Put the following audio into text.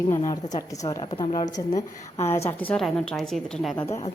ആണ് അവിടുത്തെ ചട്ടിച്ചോറ്. അപ്പോൾ നമ്മളവിടെ ചെന്ന് ചട്ടിച്ചോറായിരുന്നു ട്രൈ ചെയ്തിട്ടുണ്ടായിരുന്നത്. അത്.